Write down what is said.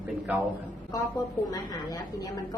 เป็นเกาต์ครับ ก็ควบคุมอาหารแล้วทีเนี้ยมันก็